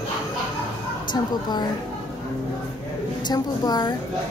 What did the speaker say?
Temple Bar. Temple Bar.